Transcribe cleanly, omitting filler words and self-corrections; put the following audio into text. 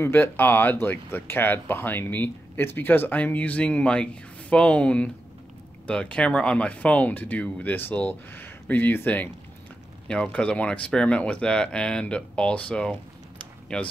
A bit odd, like the cat behind me. It's because I'm using my phone, the camera on my phone, to do this little review thing. You know, because I want to experiment with that, and also, you know, this